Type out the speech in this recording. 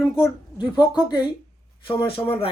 Supreme court দুই পক্ষকেই সমান সমান রায়।